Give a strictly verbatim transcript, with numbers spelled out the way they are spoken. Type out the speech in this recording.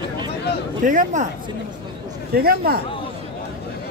Kelganmi? Kelganmi?